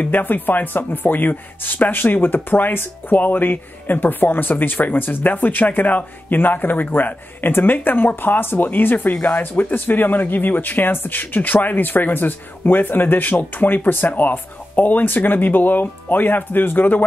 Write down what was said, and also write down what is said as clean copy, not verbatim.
Definitely find something for you, especially with the price, quality, and performance of these fragrances. Definitely check it out. You're not going to regret. And to make that more possible and easier for you guys, with this video, I'm going to give you a chance to try these fragrances with an additional 20% off. All links are going to be below. All you have to do is go to their